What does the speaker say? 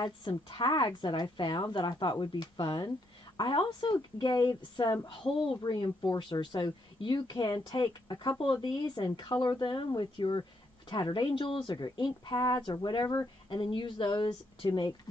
Some tags that I found that I thought would be fun. I also gave some hole reinforcers, so you can take a couple of these and color them with your Tattered Angels or your ink pads or whatever, and then use those to make